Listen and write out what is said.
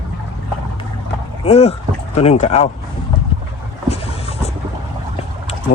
เออตัวหนึ่งก็เอา